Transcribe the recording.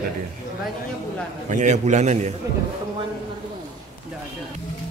Banyaknya bulanan. Banyak ya bulanan ya. Tidak ada.